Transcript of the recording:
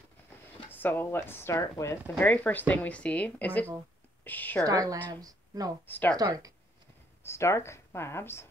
So let's start with the very first thing we see is a shirt. Star Labs. No. Stark. Stark. Stark Labs.